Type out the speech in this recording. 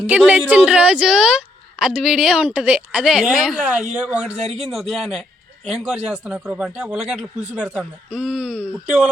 Chicken తెచ్చిన రోజు అది వీడియో ఉంటది. అదే ఒకటి జరిగింది ఉదయాన్నే. ఏం కూర చేస్తున్నా కృప అంటే ఉల్లగడ్డలు పులుసు పెడతాను. ఉట్టి.